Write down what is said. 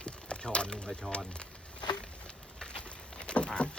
กระชอนลุงกระชอน อ่ะ